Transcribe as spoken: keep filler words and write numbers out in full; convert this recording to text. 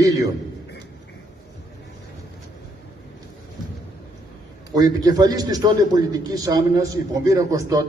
Ήλιον. Ο επικεφαλής της τότε πολιτικής άμυνας, υπομοίραρχος τότε,